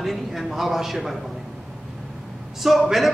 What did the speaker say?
Panini and Mahabhashya by Panini. So whenever